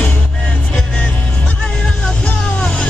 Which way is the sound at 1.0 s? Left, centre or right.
Left.